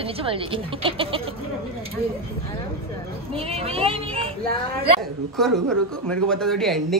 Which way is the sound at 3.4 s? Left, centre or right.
Centre.